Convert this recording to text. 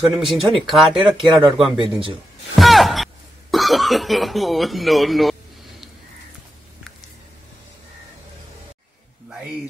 गर्ने मेसिन छ नि, काटेर केरा.com बेचिदिन्छु। No, no. भाइ।